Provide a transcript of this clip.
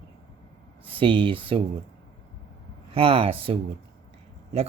4 สูตร 5 สูตร แล้ว